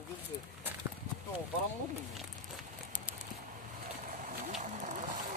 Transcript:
Келсе, барам го дейм.